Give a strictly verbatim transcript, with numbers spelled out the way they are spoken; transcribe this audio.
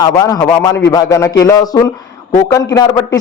आवाहन हवामान विभागानं केलं असून कोकण किनारपट्टी.